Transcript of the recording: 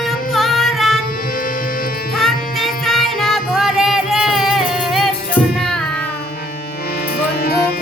পরাণ থাকতে চায় না ঘরে রে সোনা বন্ধু।